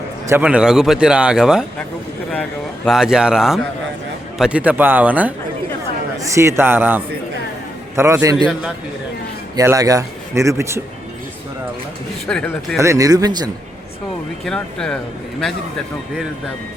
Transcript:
చెప్పండి. రఘుపతి రాఘవ రాజారాం పతిత పావన సీతారాం. తర్వాత ఏంటి? ఎలాగా నిరూపించు. అదే నిరూపించండి. So we cannot imagine that, no, where is the